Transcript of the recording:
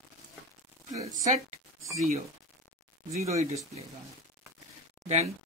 Set 0, 0 he display on. Then